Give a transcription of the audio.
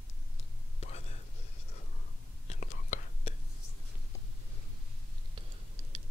Puedes enfocarte.